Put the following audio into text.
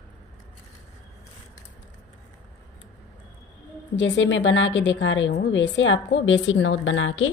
जैसे मैं बना के दिखा रही हूँ वैसे आपको बेसिक not बना के।